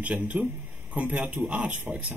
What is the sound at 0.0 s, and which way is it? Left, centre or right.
Speech, right.